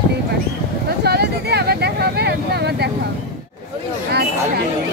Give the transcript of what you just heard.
তো চলো দিদি, আবার দেখা হবে, আবার দেখা হবে। আচ্ছা।